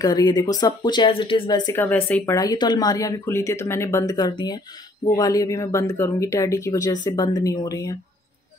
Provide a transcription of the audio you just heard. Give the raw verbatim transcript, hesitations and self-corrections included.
कर रही है। देखो सब कुछ as it is वैसे का वैसे ही पड़ा। ये तो अलमारियाँ भी खुली थी तो मैंने बंद कर दी हैं, वो वाली अभी मैं बंद करूँगी, टैडी की वजह से बंद नहीं हो रही हैं।